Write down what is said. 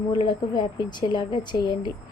మూలలకు వ్యాపించేలాగా చేయండి.